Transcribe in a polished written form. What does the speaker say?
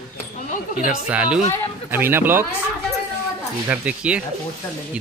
इधर सालू अमीना ब्लॉग्स, इधर देखिए।